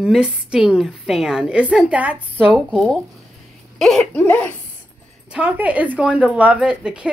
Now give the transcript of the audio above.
Misting fan. Isn't that so cool? It mists. Tonka is going to love it. The kids.